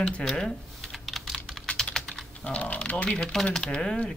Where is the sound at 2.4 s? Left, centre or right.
Left.